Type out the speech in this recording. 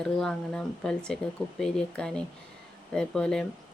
വാങ്ങണം പലിശക്കൊക്കെ ഉപ്പേരി വെക്കാൻ. അതേപോലെ.